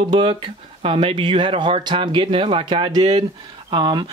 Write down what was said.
Book. Maybe you had a hard time getting it like I did.